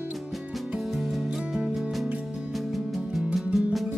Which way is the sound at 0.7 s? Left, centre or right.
Centre.